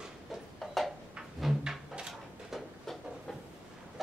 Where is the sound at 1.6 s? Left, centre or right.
Centre.